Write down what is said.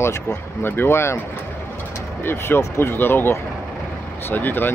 Набиваем. И все, в путь в дорогу. Садить ранний.